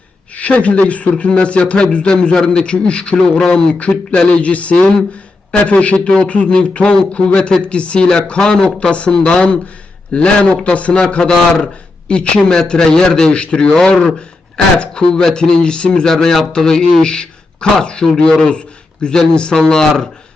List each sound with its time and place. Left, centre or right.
0.3 s a man's voice: left
11.3 s a man's voice: centre
12.0 s a man's voice: centre
16.1 s a man's voice: centre
19.3 s a man's voice: centre